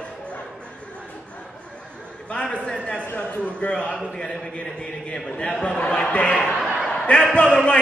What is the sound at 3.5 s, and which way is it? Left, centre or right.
Speech, left.